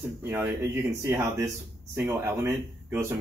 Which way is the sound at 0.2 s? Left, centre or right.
Centre.